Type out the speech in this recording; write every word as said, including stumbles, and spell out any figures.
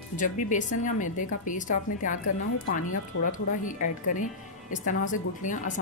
जब भी बेसन या मैदे का पेस्ट आपने तैयार करना हो, पानी आप थोड़ा थोड़ा ही ऐड करें। इस तरह से गुठलियाँ।